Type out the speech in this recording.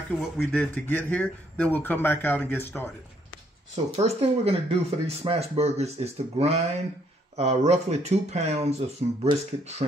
What we did to get here, then we'll come back out and get started. So first thing we're going to do for these smash burgers is to grind roughly 2 pounds of some brisket trim.